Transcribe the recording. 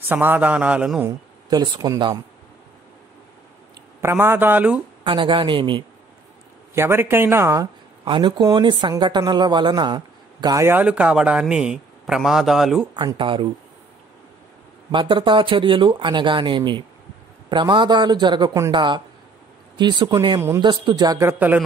సమాధానాలను తెలుసుకుందాం. ప్రమాదాలు అనగానేమి? ఎవరికైనా అనుకోని సంఘటనల వలన గాయాలు కావడాన్ని ప్రమాదాలు అంటారు. భద్రతా చర్యలు అనగానేమి? ప్రమాదాలు జరగకుండా తీసుకునే ముందస్తు జాగ్రత్తలను.